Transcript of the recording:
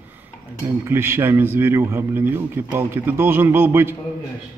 Прям клещами зверюга, блин, елки-палки. Ты должен был быть...